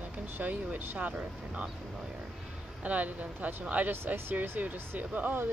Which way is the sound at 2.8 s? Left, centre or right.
Right.